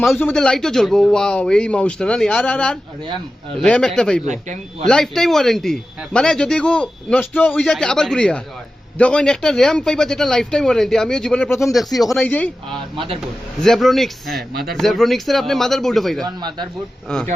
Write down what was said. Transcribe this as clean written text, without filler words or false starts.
মাউসের মধ্যে লাইটও জ্বলবো। ওয়াও, এই মাউসটা না নি? আর আর আর র্যাম। র্যাম একটা পাইবো, life time warranty. মানে যদি এগু নষ্ট হয়ে যায় আবার ঘুরিয়া। দেখুন, একটা র্যাম পাইবা যেটা life time warranty. আমিও জীবনের প্রথম দেখছি। ওখানে যাই। আর মাদারবোর্ড। জেব্রনিক্স। হ্যাঁ, মাদারবোর্ড। জেব্রনিক্সের আপনি মাদারবোর্ডও পাইবা। মাদারবোর্ড।